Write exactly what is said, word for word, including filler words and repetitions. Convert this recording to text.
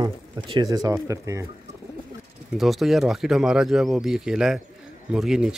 अच्छे से साफ़ करते हैं। दोस्तों, यह रॉकेट हमारा जो है वो अभी अकेला है, मुर्गी नीचे।